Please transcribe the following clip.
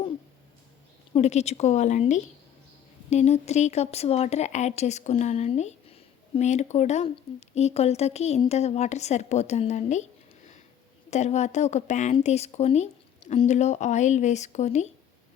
ఉడికించుకోవాలండి. నేను 3 cups water add చేసుకున్నానండి. మీరు కూడా ఈ కొలతకి ఇంత వాటర్ సరిపోతుందండి. తర్వాత ఒక ప్యాన్ తీసుకొని అందులో ఆయిల్ వేసుకొని.